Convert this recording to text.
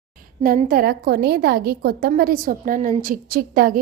ನಂತರ ಕೊನೆಯದಾಗಿ ಕೊತ್ತಂಬರಿ ಸೊಪ್ಪನ್ನ ನಾನು ಚಿಕ್ಕ ಚಿಕ್ಕದಾಗಿ.